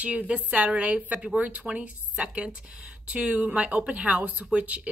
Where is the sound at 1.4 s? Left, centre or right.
Right.